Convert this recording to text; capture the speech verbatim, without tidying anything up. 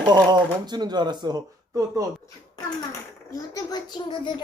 와, 멈추는 줄 알았어. 또, 또. 잠깐만. 유튜브 친구들.